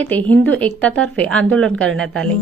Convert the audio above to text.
येथे हिंदू एकतातर्फे आंदोलन करण्यात आले.